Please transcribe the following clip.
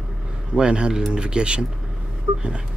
وين هال navigation؟ هنا.